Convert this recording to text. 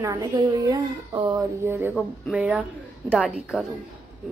नहाने गई हुई है। और ये देखो मेरा दादी का रूम।